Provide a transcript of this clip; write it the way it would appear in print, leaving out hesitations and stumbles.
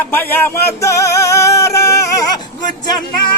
భయమొద్దోరా గుజ్జన్న.